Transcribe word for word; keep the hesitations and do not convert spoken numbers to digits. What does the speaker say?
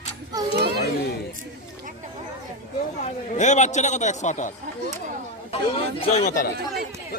হয়নি। এ বাচ্চাটা কত? একশো আঠাশ। জয় মাতারা।